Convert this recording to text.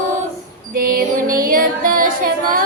దేవుని యొద్ద.